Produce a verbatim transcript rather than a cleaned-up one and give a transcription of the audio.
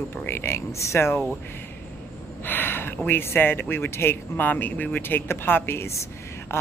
Recuperating. So we said we would take mommy, we would take the poppies.